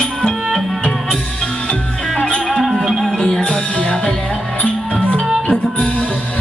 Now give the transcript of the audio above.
เมียก็เสียไปแล้ว ไม่ต้องพูด